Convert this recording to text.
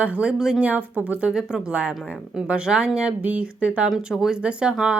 Заглиблення в побутові проблеми, бажання бігти, там чогось досягати.